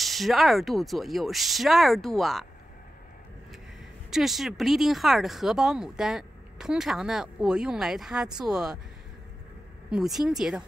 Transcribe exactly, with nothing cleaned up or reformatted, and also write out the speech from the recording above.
十二度左右，十二度啊！这是 Bleeding Heart 的荷包牡丹，通常呢，我用来它做母亲节的。